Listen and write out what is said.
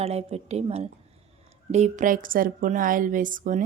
కడాయి పెట్టి మళ్ళీ డీప్ ఫ్రైకి సరిపోని ఆయిల్ వేసుకొని.